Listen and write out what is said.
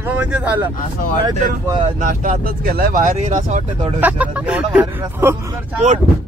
म्हणजे झालं. असं वाटतंय नाश्ता आताच केलाय, बाहेर येईल असं वाटतंय थोड्या उशिरात. एवढा भारी रस्ता, सुंदर, छान. पोट.